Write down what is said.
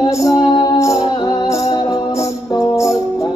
Light on a northbound.